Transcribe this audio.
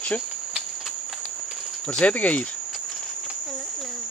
Waar zit jij hier?